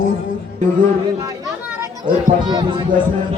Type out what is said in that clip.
হুজুর এর পাশে উপস্থিত আছেন।